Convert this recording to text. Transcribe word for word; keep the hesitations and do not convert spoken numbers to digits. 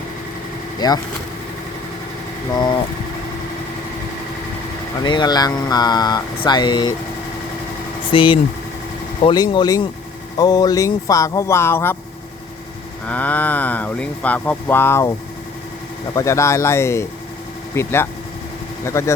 เดี๋ยว รอ ตอนนี้กำลังอ่าใส่ ซีล O-ring O-ring O-ring ฝาครอบวาล์วครับ อ่า O-ring ฝาครอบวาล์ว แล้วก็จะได้ไล่ ปิดแล้ว แล้วก็จะ